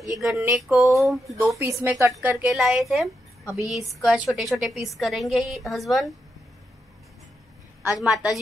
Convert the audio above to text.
ये गन्ने को 2 पीस में कट करके लाए थे, अभी इसका छोटे छोटे पीस करेंगे हस्बैंड। आज माताजी।